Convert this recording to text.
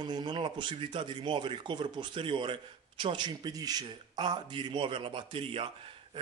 Non ha la possibilità di rimuovere il cover posteriore, ciò ci impedisce A di rimuovere la batteria.